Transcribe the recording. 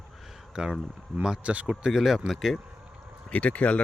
কারণ মাছ চাষ করতে গেলে আপনাকে এটা খেয়াল।